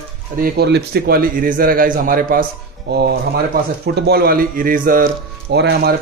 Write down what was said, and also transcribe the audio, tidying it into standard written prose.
अरे एक और लिपस्टिक वाली इरेजर है गाइज हमारे पास, और हमारे पास है फुटबॉल वाली इरेजर, और है हमारे